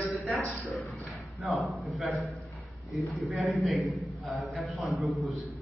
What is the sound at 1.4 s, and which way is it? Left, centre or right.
A man's voice, centre.